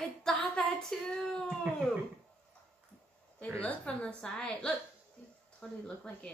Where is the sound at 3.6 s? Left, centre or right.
Centre.